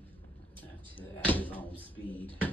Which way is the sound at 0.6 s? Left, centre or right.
Centre.